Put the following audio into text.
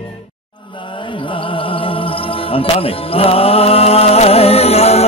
Antanek.